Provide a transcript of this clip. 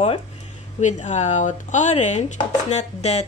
Without orange, it's not that.